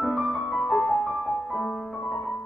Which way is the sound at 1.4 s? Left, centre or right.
Centre.